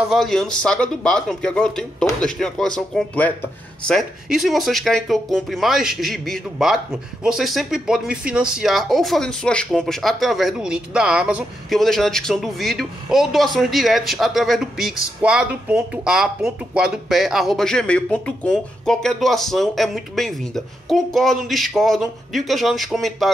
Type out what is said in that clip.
Avaliando Saga do Batman, porque agora eu tenho todas, tenho a coleção completa, certo? E se vocês querem que eu compre mais gibis do Batman, vocês sempre podem me financiar ou fazendo suas compras através do link da Amazon, que eu vou deixar na descrição do vídeo, ou doações diretas através do Pix, quadro.a.quadropé@gmail.com. Qualquer doação é muito bem-vinda. Concordam, discordam, digam que eu já nos comentários.